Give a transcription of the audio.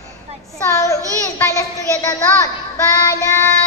Song is Bind Us Together, Lord. Bind.